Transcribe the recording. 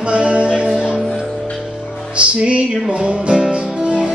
My senior moment.